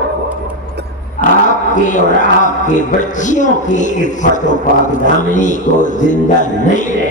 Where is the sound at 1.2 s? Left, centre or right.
Left.